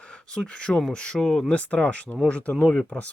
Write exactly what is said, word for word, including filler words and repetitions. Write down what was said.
Суть в чому, що не страшно, можете нові.